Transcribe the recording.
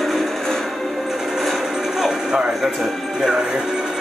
Alright, that's it. Get out of here.